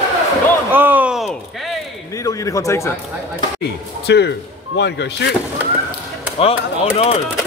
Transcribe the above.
Oh! Okay. Needle Unicorn takes it. 3, 2, 1, go shoot. Oh, oh no.